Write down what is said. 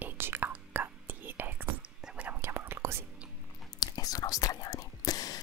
E C H T X, se vogliamo chiamarlo così, e sono australiani.